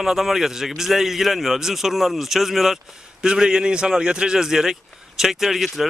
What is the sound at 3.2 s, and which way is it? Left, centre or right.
Speech, centre.